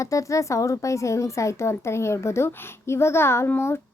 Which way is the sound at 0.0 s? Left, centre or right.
Left.